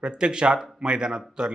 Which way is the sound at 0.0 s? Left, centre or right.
Right.